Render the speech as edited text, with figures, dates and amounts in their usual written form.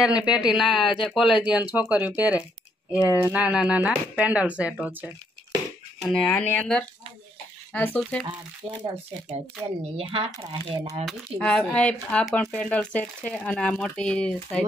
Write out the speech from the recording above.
ની પેટી ના જે કોલેજિયન છોકરીઓ પહેરે એ નાના નાના પેન્ડલ સેટો છે. અને આની અંદર આ શું છે? આ પેન્ડલ સેટ ચેનની હાંકરા છે ને આ વીંટી. આ પણ પેન્ડલ સેટ છે અને આ મોટી સાઈઝ.